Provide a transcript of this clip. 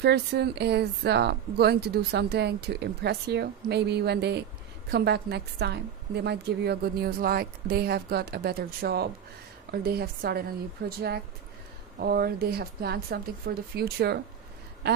Person is going to do something to impress you. Maybe when they come back next time, they might give you a good news, like they have got a better job, or they have started a new project, or they have planned something for the future.